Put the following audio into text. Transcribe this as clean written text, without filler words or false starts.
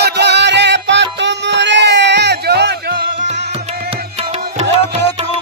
द्वारे पर तुमरे जो जो आवे।